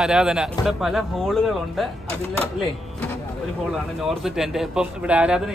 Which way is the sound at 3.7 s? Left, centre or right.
Centre.